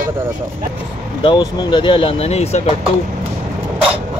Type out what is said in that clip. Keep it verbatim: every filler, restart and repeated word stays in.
دا اوس مونږ د دې لاندنۍ حصه کټ کوو.